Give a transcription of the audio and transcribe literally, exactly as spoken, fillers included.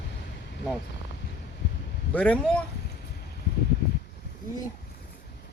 Ну, от. Беремо і.